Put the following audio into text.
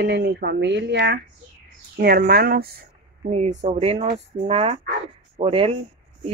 Ni familia, ni hermanos, ni sobrinos, nada por él.